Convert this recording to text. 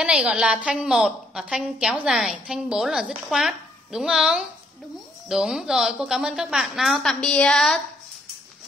Cái này gọi là thanh 1 là thanh kéo dài, thanh 4 là dứt khoát, đúng không? Đúng. Đúng rồi, cô cảm ơn các bạn. Nào, tạm biệt.